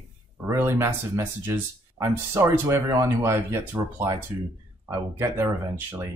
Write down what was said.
Really massive messages. I'm sorry to everyone who I have yet to reply to. I will get there eventually.